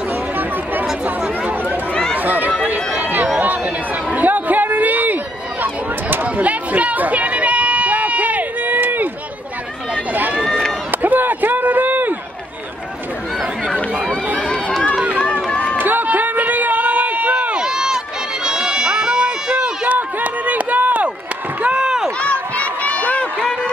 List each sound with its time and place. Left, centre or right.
2.1 s run: right
3.3 s a sound: right
6.2 s a sound: right
10.9 s run: right
14.5 s run: centre
14.9 s run: right
15.8 s a sound: right
17.6 s run: centre
19.9 s run: right
21.6 s run: centre
22.2 s run: left